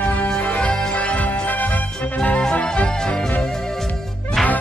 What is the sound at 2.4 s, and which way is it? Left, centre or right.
Music, left.